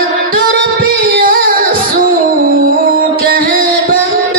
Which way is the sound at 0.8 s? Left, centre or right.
Right.